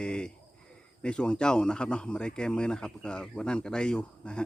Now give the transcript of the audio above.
ในช่วงเจ้านะครับเนาะมาได้แก้มือนะครับก็วันนั้นก็ได้อยู่นะฮะ